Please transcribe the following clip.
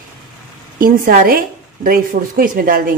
इन सारे dry fruits को इसमें डाल देंगे।